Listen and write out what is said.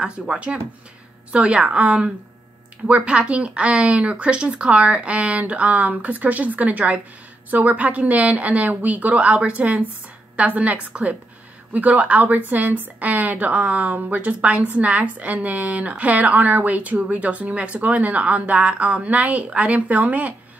As you watch it. So yeah, we're packing in Christian's car, and because Christian's gonna drive. So we're packing then, and then we go to Albertsons. That's the next clip. We go to Albertsons and we're just buying snacks and then head on our way to Ruidoso, New Mexico. And then on that night, I didn't film it.